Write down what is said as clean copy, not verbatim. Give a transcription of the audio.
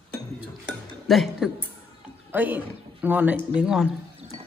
Đây, ấy ngon đấy, miếng ngon.